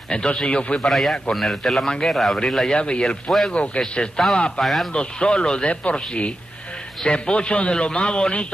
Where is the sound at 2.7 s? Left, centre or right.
Centre.